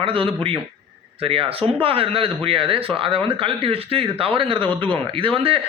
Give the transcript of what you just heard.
மனது வந்து புரியும். சரியா? சொம்பாக இருந்தால் இது புரியாது. ஸோ அதை வந்து கழட்டி வச்சுட்டு இது தவறுங்கிறத ஒத்துக்கோங்க. இது வந்து